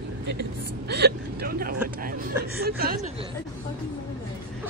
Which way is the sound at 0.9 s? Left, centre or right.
Right.